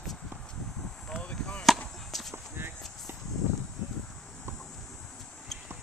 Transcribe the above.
Follow the car. Next.